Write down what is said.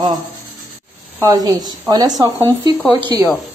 Ó. Ó, gente, olha só como ficou aqui, ó.